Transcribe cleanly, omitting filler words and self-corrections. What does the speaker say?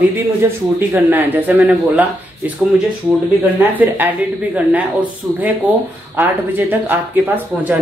अभी भी मुझे शूट ही करना है, जैसे मैंने बोला इसको मुझे शूट भी करना है, फिर एडिट भी करना है और सुबह को 8 बजे तक आपके पास पहुंचाना।